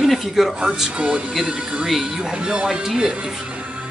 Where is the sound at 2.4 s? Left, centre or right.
Right.